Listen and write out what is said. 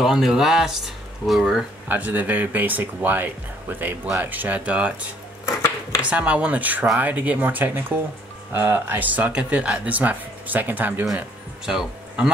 So on the last lure, I did a very basic white with a black Shaddock. This time I want to try to get more technical. I suck at this. This is my second time doing it, so I'm